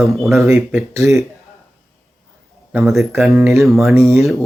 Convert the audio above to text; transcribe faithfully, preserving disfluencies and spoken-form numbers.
உணர்வை பெற்று நமது கண்ணில் மணியில்.